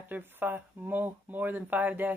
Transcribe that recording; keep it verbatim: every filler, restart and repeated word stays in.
After five, more, more than five decades.